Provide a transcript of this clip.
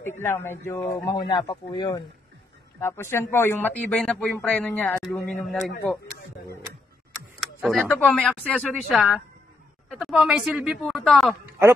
Lang, medyo mahuna pa po yun. Tapos yan po, yung matibay na po yung preno niya, aluminum na rin po. Tapos ito po, may accessory siya. Ito po, may silbi po to. Ano?